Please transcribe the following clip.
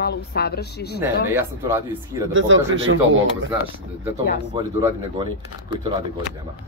Malo usavršiš to. Ne, ne, ja sam to radio iz hira da pokažem da i to mogu, znaš, da to mogu bolje da uradim nego oni koji to rade godinama.